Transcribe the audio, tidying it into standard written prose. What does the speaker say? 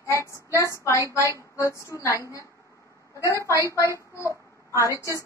X plus 5y equals to 9 है। अगर मैं 5y को RHS।